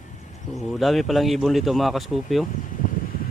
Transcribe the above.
Oh, dami palang ibon dito mga kaskupi oh.